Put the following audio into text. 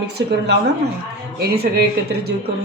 Mix करून लावणार नाही, यांनी सगळे एकत्र जीव करून.